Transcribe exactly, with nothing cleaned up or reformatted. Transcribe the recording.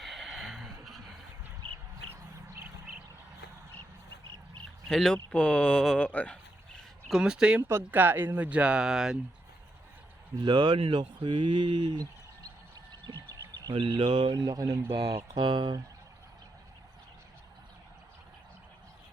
Hello po. Kumusta yung pagkain mo dyan? Hala, ang laki. Hala, ang laki ng baka.